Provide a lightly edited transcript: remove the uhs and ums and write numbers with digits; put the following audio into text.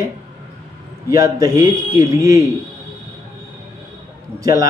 या दहेज के लिए जला।